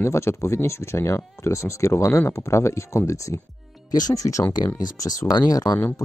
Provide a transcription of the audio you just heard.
Wykonywać odpowiednie ćwiczenia, które są skierowane na poprawę ich kondycji. Pierwszym ćwiczonkiem jest przesuwanie ramion po